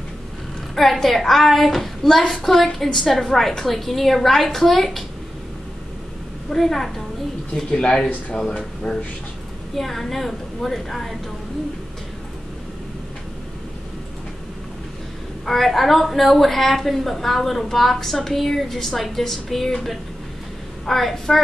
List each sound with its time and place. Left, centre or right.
0.9 s a woman's voice: centre
6.5 s a woman's voice: centre
7.5 s a woman's voice: centre
15.4 s a woman's voice: centre